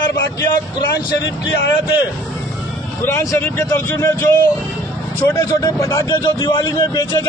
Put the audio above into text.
बाकिया कुरान शरीफ की आयत है, कुरान शरीफ के तर्जुमे जो छोटे छोटे पटाखे जो दिवाली में बेचे।